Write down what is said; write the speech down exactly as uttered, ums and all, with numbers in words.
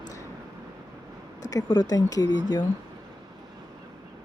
Таке коротеньке відео.